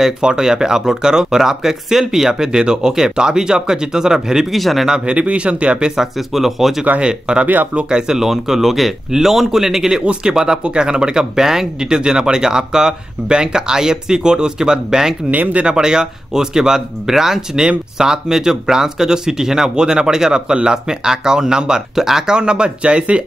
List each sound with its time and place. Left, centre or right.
0.2 s speech: right
4.5 s speech: centre
5.0 s speech: right
5.9 s speech: centre
7.0 s speech: right
8.2 s speech: centre
15.3 s speech: right
15.6 s speech: right